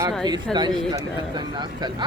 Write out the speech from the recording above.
ชายทะเล ค่ะ Hat seinen Nachteil.